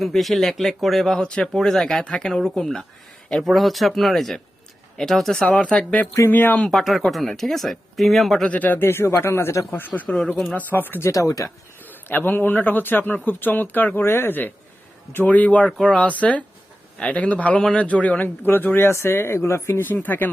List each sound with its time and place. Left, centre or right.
0.0 s speech: centre
1.5 s speech: centre
5.4 s speech: centre
6.3 s speech: left
6.7 s speech: centre
8.4 s speech: left
8.8 s speech: left
9.7 s speech: left
11.0 s speech: left
11.9 s speech: left
14.0 s speech: left
18.4 s speech: left
19.8 s speech: left